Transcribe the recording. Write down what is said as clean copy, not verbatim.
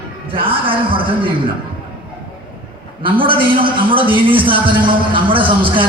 പക്ഷെ ആ കാര്യം പടച്ചോൻ ചെയ്യൂല. നമ്മുടെ ദീനും നമ്മുടെ ദീനീ സ്ഥാപനങ്ങളും നമ്മുടെ സംസ്കാരം.